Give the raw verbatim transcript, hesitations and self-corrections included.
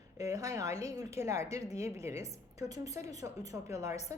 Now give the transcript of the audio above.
E, hayali ülkelerdir diyebiliriz. Kötümser ütopyalarsa